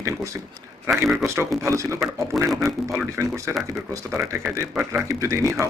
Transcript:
করছিল। রাকিবের ক্রসটাও খুব ভালো ছিল, বাট অপোনেন্ট ওখানে খুব ভালো ডিফেন্ড করছে, রাকিবের ক্রসটা তারা ঠেকায় দেয়। বাট রাকিব যদি এনি হাও।